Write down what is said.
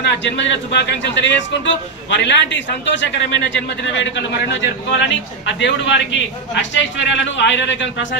జన్మదిన శుభాకాంక్షలు తెలియజేసుకుంటూ వారు ఇలాంటి సంతోషకరమైన జన్మదిన వేడుకలు మరెన్నో జరుపుకోవాలని ఆ దేవుడు వారికి అష్టైశ్వర్యాలను ఆయురారోగ్యాలను ప్రసాదించాలని.